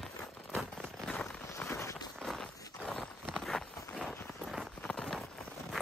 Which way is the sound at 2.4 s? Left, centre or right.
Centre.